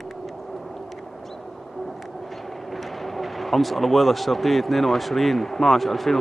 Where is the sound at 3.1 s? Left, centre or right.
Centre.